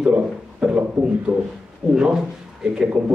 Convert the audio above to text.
Per l'appunto 1 e che è composto.